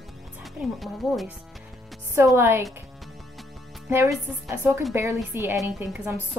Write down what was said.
What's happening with my voice? So like, there was this, so I could barely see anything because I'm so